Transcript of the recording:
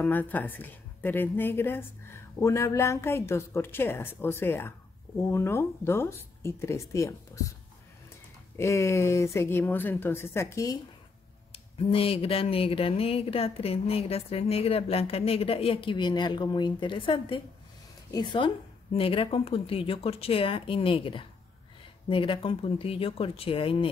Más fácil. 3 negras, una blanca y 2 corcheas, o sea, 1, 2 y 3 tiempos. Seguimos entonces aquí, negra, negra, negra, 3 negras, 3 negras, blanca, negra, y aquí viene algo muy interesante, y son negra con puntillo, corchea y negra, negra con puntillo, corchea y negra.